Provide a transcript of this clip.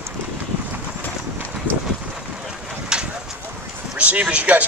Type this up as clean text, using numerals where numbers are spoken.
Receivers, you guys.